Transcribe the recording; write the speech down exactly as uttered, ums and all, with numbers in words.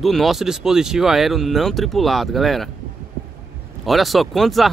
Do nosso dispositivo aéreo não tripulado, galera. Olha só quantos